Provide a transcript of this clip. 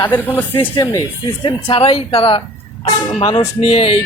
তাদের কোনো সিস্টেম নেই, সিস্টেম ছাড়াই তারা মানুষ নিয়ে এই।